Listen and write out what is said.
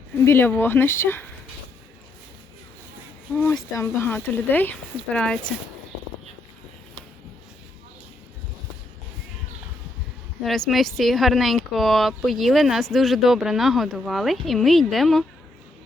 Біля вогнища. Ось там багато людей збираються. Зараз ми всі гарненько поїли, нас дуже добре нагодували, і ми йдемо.